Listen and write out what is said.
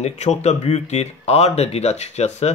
Çok da büyük değil. Ağır da değil açıkçası.